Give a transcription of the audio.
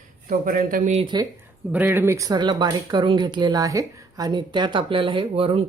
तोपर्यंत मी इथे ब्रेड मिक्सरला बारीक करून घेतलेला आहे आणि त्यात आपल्याला हे वरून.